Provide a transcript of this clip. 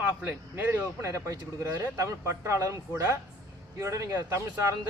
Offline நேரடி வகுப்பு நிறைய பயிற்சி கொடுக்குறாரு. தமிழ் பற்றாளரும் கூட. இவரோட நீங்கள் தமிழ் சார்ந்த.